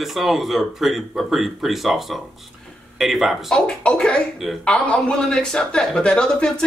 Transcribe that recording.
The songs are pretty soft songs. 85%. Okay. Yeah. I'm willing to accept that. But that other 15.